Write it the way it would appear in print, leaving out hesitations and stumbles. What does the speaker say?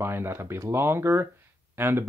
Bind that a bit longer, and the